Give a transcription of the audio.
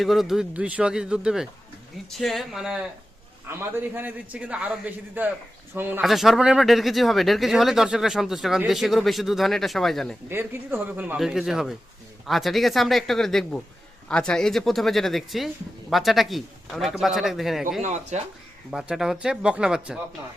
গরু 200 কেজি দুধ দেবে? দিচ্ছে, মানে আমাদের এখানে দিচ্ছে, কিন্তু আরো বেশি দিতে সম্ভাবনা। আচ্ছা, সর্বনিম্ন 1.5 কেজি হবে। 1.5 কেজি হলে দর্শকরা সন্তুষ্ট, কারণ দেশি গরু বেশি দুধ হয় না, এটা সবাই জানে। 1.5 কেজি তো হবে কোনো। 1.5 কেজি হবে। আচ্ছা ঠিক আছে, আমরা একটা করে দেখবো। আচ্ছা, এই যে প্রথমে যেটা দেখছি, বাচ্চাটা কি? আমরা একটু বাচ্চাটা দেখে নিই আগে। বকনা বাচ্চা। বাচ্চাটা হচ্ছে বকনা বাচ্চা। বকনা।